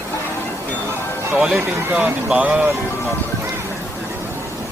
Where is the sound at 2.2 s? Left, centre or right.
Right.